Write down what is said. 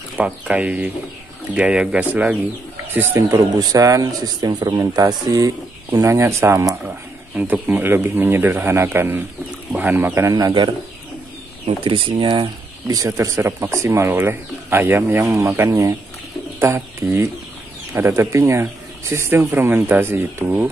pakai biaya gas lagi. Sistem perebusan, sistem fermentasi gunanya sama lah, untuk lebih menyederhanakan bahan makanan agar nutrisinya bisa terserap maksimal oleh ayam yang memakannya. Tapi ada tapinya, sistem fermentasi itu